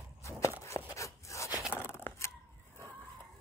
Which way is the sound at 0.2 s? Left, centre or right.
Left.